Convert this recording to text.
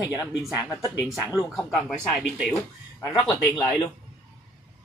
Giờ nó pin sẵn, nó tích điện sẵn luôn, không cần phải xài pin tiểu, rất là tiện lợi luôn.